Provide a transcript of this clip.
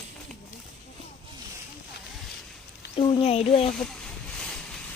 ดูใหญ่ด้วยครับ